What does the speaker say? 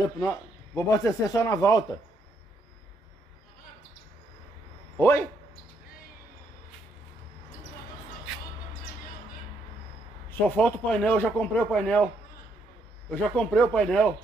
Vou abastecer só na volta. Oi? Só falta o painel, eu já comprei o painel. Eu já comprei o painel.